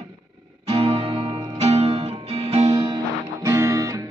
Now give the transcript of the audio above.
(no speech)